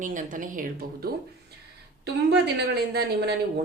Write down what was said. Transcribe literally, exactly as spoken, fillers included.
ಅಂತಲೇ ಹೇಳಬಹುದು. ತುಂಬ ದಿನಗಳಿಂದ ನಿಮ್ಮನ್ನ ನೀವು.